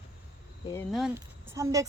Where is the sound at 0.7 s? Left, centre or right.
Centre.